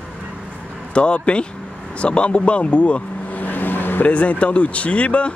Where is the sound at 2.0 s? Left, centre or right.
Left.